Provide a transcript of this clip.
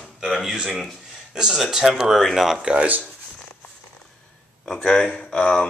That I'm using. This is a temporary knot, guys. Okay.